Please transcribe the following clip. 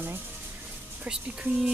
Krispy Kreme.